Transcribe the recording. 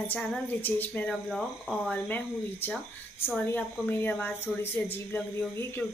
Channel Richesh मेरा blog और मैं हूँ रीचा। सॉरी आपको मेरी आवाज़ थोड़ी सी अजीब लग रही होगी क्योंकि।